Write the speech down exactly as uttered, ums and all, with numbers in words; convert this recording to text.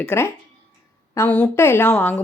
இருக்கிறேன். நம்ம முட்டையெல்லாம் வாங்கும்.